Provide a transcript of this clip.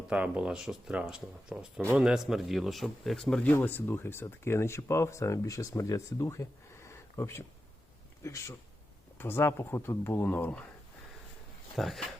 Та була, що страшно просто. Ну не смерділо. Щоб як смерділо сідухи, все-таки я не чіпав, саме більше смердять сідухи. В общем, якщо по запаху тут було норм. Так.